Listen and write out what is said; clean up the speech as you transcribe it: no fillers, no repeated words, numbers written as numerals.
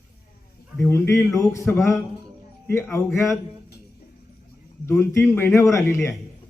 भिवंडी लोकसभा ही अवघ्या 2-3 महिन्यावर आलेली आहे.